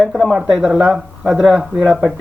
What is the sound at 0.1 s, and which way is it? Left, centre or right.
Speech, centre.